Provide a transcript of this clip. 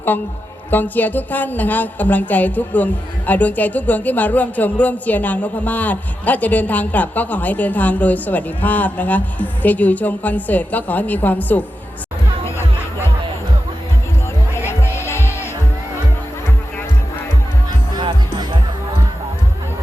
กองเชียร์ทุกท่านนะคะกำลังใจทุกดวงดวงใจทุกดวงที่มาร่วมชมร่วมเชียร์นางนพมาศถ้าจะเดินทางกลับก็ขอให้เดินทางโดยสวัสดิภาพนะคะ จะอยู่ชมคอนเสิร์ตก็ขอให้มีความสุข